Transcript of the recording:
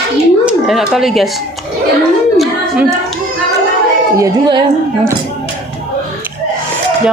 Enak kali guys. Iya juga ya.